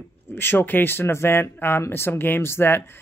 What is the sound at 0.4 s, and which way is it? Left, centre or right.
Speech, left.